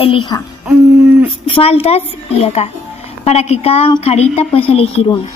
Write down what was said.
Elija faldas y acá. Para que cada carita puedes elegir una.